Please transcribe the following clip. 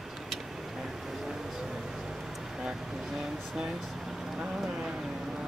Crackers and snakes, crackers and snakes.